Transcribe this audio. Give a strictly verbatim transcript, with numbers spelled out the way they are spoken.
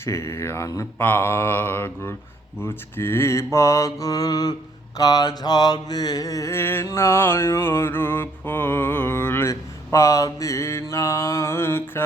সে আন পাগল বুঝকি বগল, কাজ হবে না ওরূপ হলে, পাবি না।